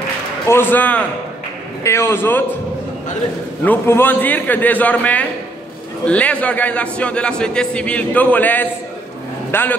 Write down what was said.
Aux uns et aux autres, nous pouvons dire que désormais, les organisations de la société civile togolaise, dans le